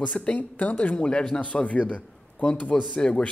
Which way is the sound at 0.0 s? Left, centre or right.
Left.